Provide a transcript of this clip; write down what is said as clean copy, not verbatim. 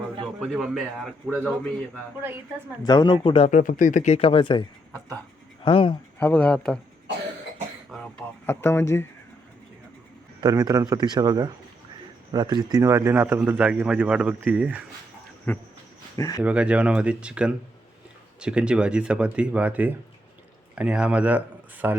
झोपू दे मम्मी यार, कुठे जाऊ मी आता? कुठं इथंच म्हणतात. जाऊ नको कुठं, आपल्याला फक्त इथं केक कापायचा आहे. आता? हां, हा बघा आता. अरे बाप. आत्ता म्हणजे. तर मित्रांनो, प्रतीक्षा बघा, रात्रीचे 3 वाजले ना, आतापर्यंत जागी माझी वाट बघतीये. हे बघा, जेवणामध्ये चिकनची भाजी, चपाती, भात आहे आणि हा माझा साल.